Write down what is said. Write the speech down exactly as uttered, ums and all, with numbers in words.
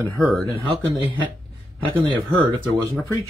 Heard, and how can they ha- how can they have heard if there wasn't a preacher?